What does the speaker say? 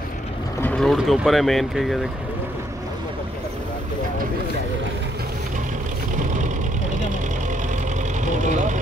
हम रोड के ऊपर है मेन के, ये देखें।